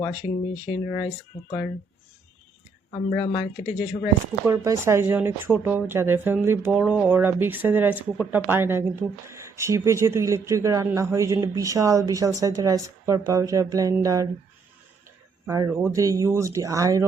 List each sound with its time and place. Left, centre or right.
0.0 s speech: centre
2.9 s speech: left
4.4 s speech: centre
15.4 s speech: centre